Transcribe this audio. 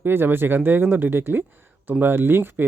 পেয়ে যাবে, সেখান থেকে কিন্তু ডিরেক্টলি তোমরা লিঙ্ক পেয়ে।